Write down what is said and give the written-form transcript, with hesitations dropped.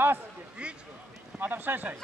Raz. Adam szerzej.